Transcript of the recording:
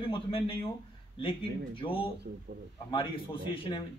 भी मुतमिन नहीं हूँ, लेकिन जो हमारी एसोसिएशन है।